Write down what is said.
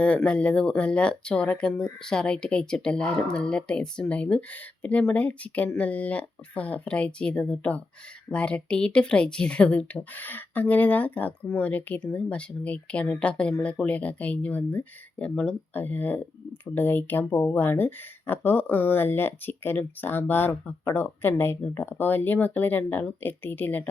നല്ല ചോറൊക്കെ ഒന്ന് ഉഷാറായിട്ട് കഴിച്ചിട്ട് എല്ലാവരും നല്ല ടേസ്റ്റ് ഉണ്ടായിരുന്നു. പിന്നെ നമ്മുടെ ചിക്കൻ നല്ല ഫ്രൈ ചെയ്തത് കേട്ടോ, വരട്ടിയിട്ട് ഫ്രൈ ചെയ്തത് കേട്ടോ. അങ്ങനെ ഇതാ കാക്കും മോനൊക്കെ ഇരുന്ന് ഭക്ഷണം കഴിക്കുകയാണ് കേട്ടോ. അപ്പോൾ നമ്മൾ കുളിയൊക്കെ കഴിഞ്ഞ് വന്ന് നമ്മളും ഫുഡ് കഴിക്കാൻ പോവുകയാണ്. അപ്പോൾ നല്ല ചിക്കനും സാമ്പാറും പപ്പടവും ഒക്കെ ഉണ്ടായിരുന്നു കേട്ടോ. അപ്പോൾ വലിയ മക്കൾ രണ്ടാളും എത്തിയിട്ടില്ല കേട്ടോ.